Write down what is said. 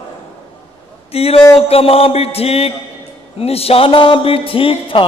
तीरो कमां भी ठीक, निशाना भी ठीक था।